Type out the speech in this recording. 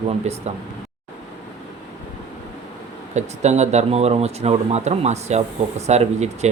పంపిస్తాం. ఖచ్చితంగా ధర్మవరం వచ్చినప్పుడు మాత్రం మా షాప్కి ఒకసారి విజిట్ చేయండి.